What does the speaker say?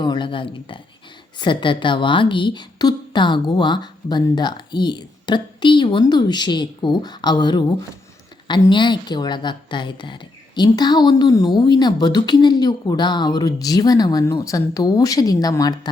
ಒಳಗಾಗಿದ್ದಾರೆ. ಸತತವಾಗಿ ತುತ್ತಾಗುವ ಬಂದ ಈ ಪ್ರತಿಯೊಂದು ವಿಷಯಕ್ಕೂ ಅವರು ಅನ್ಯಾಯಕ್ಕೆ ಒಳಗಾಗ್ತಾ ಇದ್ದಾರೆ. ಇಂತಹ ಒಂದು ನೋವಿನ ಬದುಕಿನಲ್ಲಿಯೂ ಕೂಡ ಅವರು ಜೀವನವನ್ನು ಸಂತೋಷದಿಂದ ಮಾಡ್ತಾ.